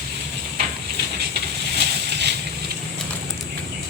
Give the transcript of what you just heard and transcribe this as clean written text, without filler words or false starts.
(no speech)